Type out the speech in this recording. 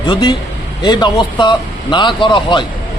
যদি এই ব্যবস্থা না করা হয়।